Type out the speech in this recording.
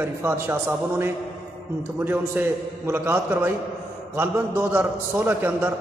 रिफात शाह साहब, उन्होंने तो मुझे उनसे मुलाकात करवाई। ग़ालिबन 2016 के अंदर।